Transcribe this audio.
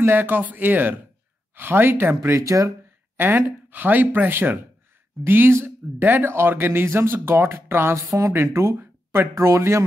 Lack of air, high temperature and high pressure, these dead organisms got transformed into petroleum.